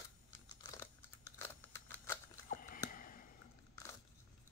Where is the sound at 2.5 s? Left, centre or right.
Left.